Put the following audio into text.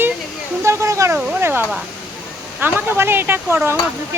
সুন্দর করে করো। ওরে বাবা, আমাকে বলে এটা করো, আমার বুকে।